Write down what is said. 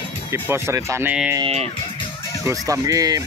Iki bos ceritane Gustam iki.